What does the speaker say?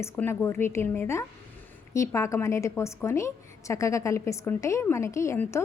చేసుకున్న గోరువీటీల మీద ఈ పాకం అనేది పోసుకొని చక్కగా కలిపేసుకుంటే మనకి ఎంతో.